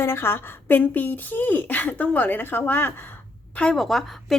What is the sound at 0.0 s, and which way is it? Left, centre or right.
A woman's voice, left.